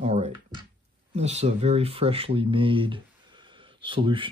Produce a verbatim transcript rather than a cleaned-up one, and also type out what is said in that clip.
All right, this is a very freshly made solution.